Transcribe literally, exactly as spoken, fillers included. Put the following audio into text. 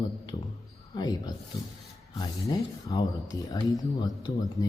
ಮೂವತ್ತು, ಐವತ್ತು. ಹಾಗೆಯೇ ಆವೃತ್ತಿ ಐದು, ಹತ್ತು, ಹದಿನೈದು.